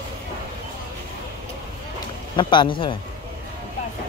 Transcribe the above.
น้ำปลานี่เท่าไหร่?